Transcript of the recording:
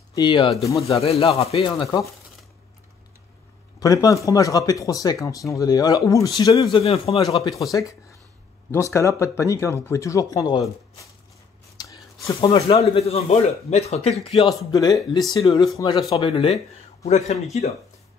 Et de mozzarella râpée, hein, d'accord? Prenez pas un fromage râpé trop sec, hein, sinon vous allez. Alors, ou si jamais vous avez un fromage râpé trop sec, dans ce cas-là, pas de panique, hein, vous pouvez toujours prendre ce fromage-là, le mettre dans un bol, mettre quelques cuillères à soupe de lait, laisser le fromage absorber le lait ou la crème liquide.